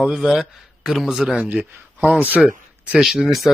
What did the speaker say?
Mavi və qırmızı rəngi. Hansı çeşidini istədiniz?